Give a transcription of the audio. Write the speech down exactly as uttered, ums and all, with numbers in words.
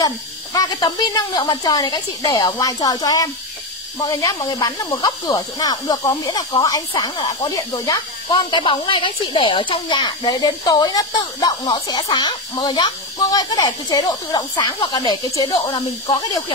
Và cái tấm pin năng lượng mặt trời này các chị để ở ngoài trời cho em. Mọi người nhá, mọi người bắn là một góc cửa chỗ nào cũng được, có miễn là có ánh sáng là đã có điện rồi nhá. Còn cái bóng này các chị để ở trong nhà, để đến tối nó tự động nó sẽ sáng mọi người nhá. Mọi người cứ để cái chế độ tự động sáng hoặc là để cái chế độ là mình có cái điều khiển.